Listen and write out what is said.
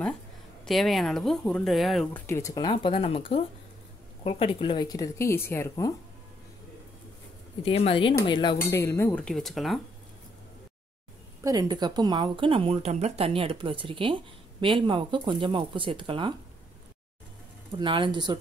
தேவையான அளவு உருண்டையாக உருட்டி வச்சுக்கலாம். அப்போ தான் நமக்கு கொழுக்கட்டைக்குள்ளே வைக்கிறதுக்கு ஈஸியாக இருக்கும். இதே மாதிரியே நம்ம எல்லா உருண்டைகளுமே உருட்டி வச்சுக்கலாம். இப்போ 2 கப்பு மாவுக்கு நான் 3 டம்ளர் தண்ணி அடுப்பில் வச்சுருக்கேன். மேல் மாவுக்கு கொஞ்சமாக உப்பு சேர்த்துக்கலாம். ஒரு 4-5 சொட்டு.